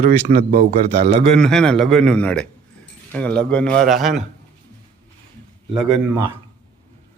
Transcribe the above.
Service નથી બહુ કરતા. લગ્ન હે ને, લગ્નનું નડે. લગ્નવાળા હે ને, લગ્નમાં.